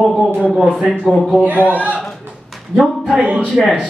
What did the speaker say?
後攻後攻先攻後攻4対1で。